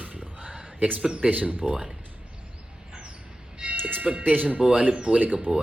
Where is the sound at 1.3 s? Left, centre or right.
Right.